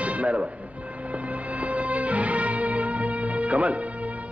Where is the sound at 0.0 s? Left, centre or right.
Right.